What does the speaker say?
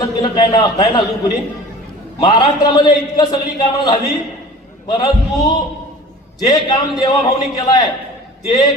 केलं काय ना नाही ना अजून कुणी. महाराष्ट्रामध्ये इतकं सगळी कामं झाली, परंतु जे काम देवाभाऊनी केलंय ते.